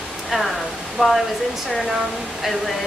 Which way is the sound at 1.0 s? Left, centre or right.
Right.